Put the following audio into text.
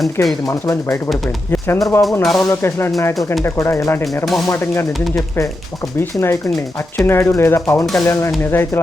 అందుకే ఇది మనసులోంచి బయటపడిపోయింది. చంద్రబాబు, నారా లోకేష్ లాంటి నాయకుల కంటే కూడా ఇలాంటి నిర్మోహమాటంగా నిజం చెప్పే ఒక బీసీ నాయకుడిని అచ్చెన్నాయుడు లేదా పవన్ కళ్యాణ్ లాంటి నిజాయితీ.